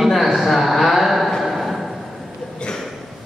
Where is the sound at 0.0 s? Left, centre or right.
Centre.